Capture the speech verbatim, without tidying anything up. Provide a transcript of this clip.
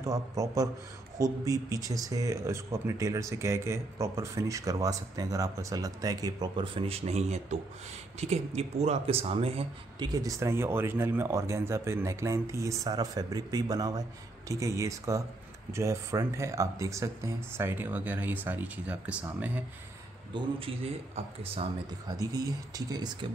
तो आप प्रॉपर ख़ुद भी पीछे से इसको अपने टेलर से कह के प्रॉपर फिनिश करवा सकते हैं, अगर आपको ऐसा लगता है कि ये प्रॉपर फिनिश नहीं है तो। ठीक है, ये पूरा आपके सामने है। ठीक है, जिस तरह ये ओरिजिनल में ऑर्गेन्जा पे नेकलाइन थी, ये सारा फैब्रिक पे ही बना हुआ है। ठीक है, ये इसका जो है फ्रंट है, आप देख सकते हैं, साइडें वगैरह ये सारी चीज़ें आपके सामने हैं, दोनों चीज़ें आपके सामने दिखा दी गई है। ठीक है, इसके।